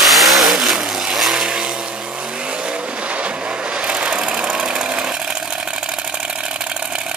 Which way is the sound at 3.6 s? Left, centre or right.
Right.